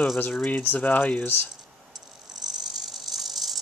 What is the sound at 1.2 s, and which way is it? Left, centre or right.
Speech, left.